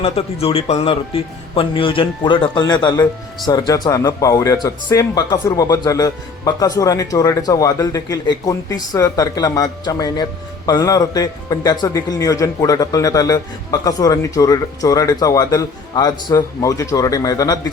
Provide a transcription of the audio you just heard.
तर ती जोडी पळणार होती, पण नियोजन पुढे ढकलण्यात आलं सर्जाचं आणि बावऱ्याचं. सेम बकासूर बाबत झालं. बकासूर आणि चोराडेचा वादल देखील 29 तारखेला मागच्या महिन्यात पळणार होते, पण त्याचं देखील नियोजन पुढे ढकलण्यात आलं. बकासूर आणि चोराडेचा वादल आज मौजे चोराडे मैदानात.